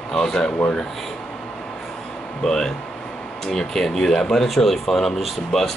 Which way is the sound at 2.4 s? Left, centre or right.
Centre.